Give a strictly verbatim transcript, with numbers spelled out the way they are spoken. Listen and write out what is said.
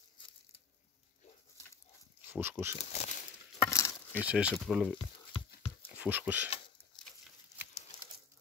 Φούσκωσε. Ίσα ίσα πρόλαβε. Φούσκωσε.